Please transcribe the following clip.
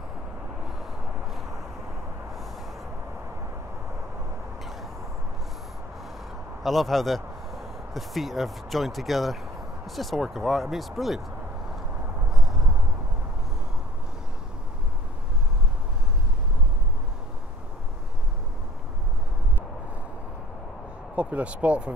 I love how the feet have joined together. It's just a work of art. I mean, it's brilliant. Popular spot for